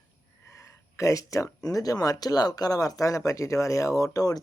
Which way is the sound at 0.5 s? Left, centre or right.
Left.